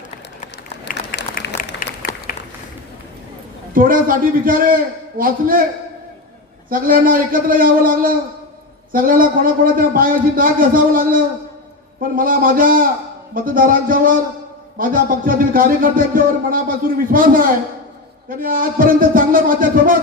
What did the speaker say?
थोड्यासाठी बिचारे वाचले. सगळ्यांना एकत्र यावं लागलं, सगळ्यांना कोणाकोणाच्या पायाशी डाग घासावं लागलं. पण मला माझ्या मतदारांच्यावर, माझ्या पक्षातील कार्यकर्त्यांच्यावर मनापासून विश्वास आहे. त्यांनी आजपर्यंत चांगलं माझ्यासोबत.